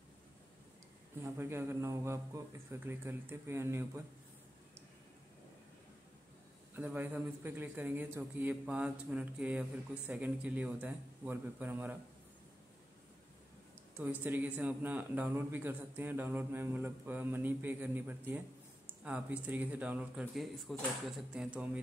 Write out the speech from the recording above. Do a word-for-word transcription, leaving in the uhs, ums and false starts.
यहाँ पर क्या करना होगा आपको, इस पर क्लिक कर लेते हैं पे अन्य ऊपर। अदरवाइज़ हम इस पर क्लिक करेंगे तो कि ये पाँच मिनट के या फिर कुछ सेकंड के लिए होता है वॉलपेपर हमारा। तो इस तरीके से हम अपना डाउनलोड भी कर सकते हैं। डाउनलोड में मतलब मनी पे करनी पड़ती है। आप इस तरीके से डाउनलोड करके इसको सेट कर सकते हैं। तो हम।